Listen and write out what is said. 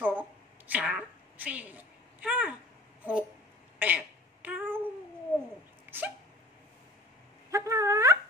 2 3 4 5 6 8 9 10 นะครับ